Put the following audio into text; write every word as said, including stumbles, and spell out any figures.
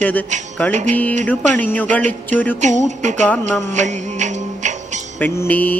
കളിവീടു പണിഞ്ഞു കളിച്ചൊരു കൂട്ടുകാർ നമ്മൾ. പെണ്ണേ.